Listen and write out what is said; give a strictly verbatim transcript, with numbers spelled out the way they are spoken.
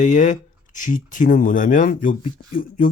지티는 뭐냐면 요, 밑- 요,